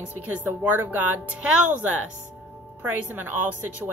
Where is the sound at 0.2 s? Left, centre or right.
Right.